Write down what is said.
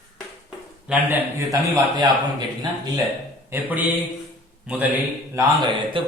London இது தமிழ் வார்த்தையா அப்படின்னு கேட்டீங்கன்னா இல்ல. எப்படி? முதலில் லாங்கிற எழுத்து.